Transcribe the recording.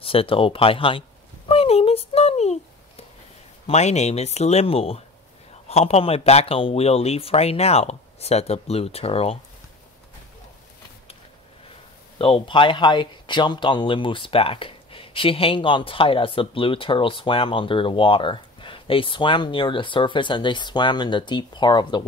Said the Opaihai. My name is Nani. My name is Limu. Hop on my back and we'll leave right now, said the blue turtle. The Opaihai jumped on Limu's back. She hung on tight as the blue turtle swam under the water. They swam near the surface and they swam in the deep part of the